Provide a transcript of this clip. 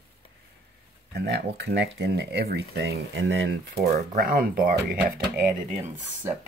And that will connect into everything. And then for a ground bar, you have to add it in separate.